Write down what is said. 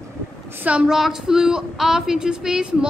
Some rocks flew off into space.